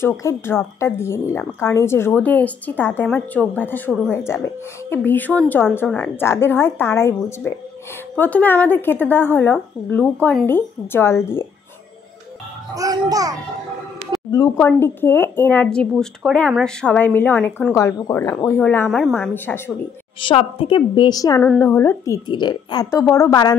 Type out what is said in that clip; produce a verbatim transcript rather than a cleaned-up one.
চোখের ড্রপটা দিয়ে নিলাম, কারণ এই যে রোদে এসছি তাতে আমার চোখ ব্যথা শুরু হয়ে যাবে। এ ভীষণ যন্ত্রণার, যাদের হয় তারাই বুঝবে। প্রথমে আমাদের খেতে দেওয়া হলো গ্লুকন-ডি জল দিয়ে। গ্লুকন-ডি খেয়ে এনার্জি বুস্ট করে আমরা সবাই মিলে অনেকক্ষণ গল্প করলাম। ওই হলো আমার মামি শাশুড়ি। সব থেকে বেশি আনন্দ হলো তিতিরের। এত বড় বারান্দা।